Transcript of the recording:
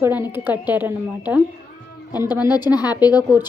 కూర్చోడానికి కట్టారనమాట. ఎంతమంది వచ్చినా హ్యాపీగా.